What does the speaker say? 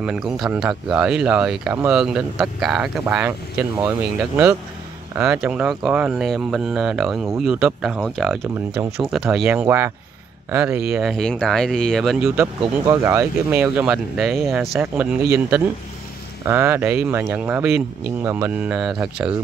Mình cũng thành thật gửi lời cảm ơn đến tất cả các bạn trên mọi miền đất nước. Trong đó có anh em bên đội ngũ YouTube đã hỗ trợ cho mình trong suốt cái thời gian qua. Thì hiện tại thì bên YouTube cũng có gửi cái mail cho mình để xác minh cái danh tính để mà nhận mã pin, nhưng mà mình thật sự.